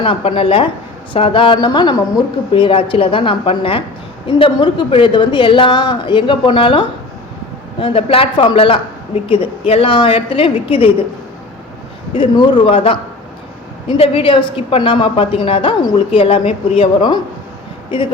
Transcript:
நான் பண்ணலை, சாதாரணமாக நம்ம முறுக்கு பிழிகிற அச்சில் தான் நான் பண்ணேன். இந்த முறுக்கு பிழிறது வந்து எல்லாம் எங்கே போனாலும் இந்த பிளாட்ஃபார்ம்லலாம் விற்கிது, எல்லா இடத்துலையும் விற்கிது. இது 100 ரூபா தான். இந்த வீடியோவை ஸ்கிப் பண்ணாமல் பார்த்தீங்கன்னா தான் உங்களுக்கு எல்லாமே புரிய வரும். இதுக்கு.